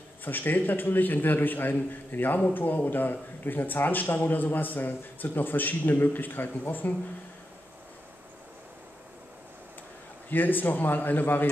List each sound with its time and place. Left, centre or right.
0.2 s a man's voice: left
10.3 s a man's voice: left